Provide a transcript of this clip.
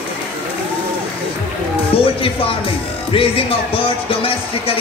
Poultry farming, raising of birds domestically.